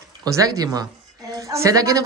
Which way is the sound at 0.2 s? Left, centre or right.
Centre.